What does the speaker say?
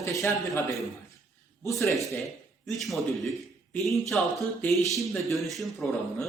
Muhteşem bir haberim var. Bu süreçte 3 modüllük bilinçaltı değişim ve dönüşüm programını